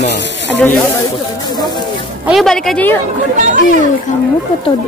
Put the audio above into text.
Aduh. Ayo balik aja yuk. Ih, kamu foto.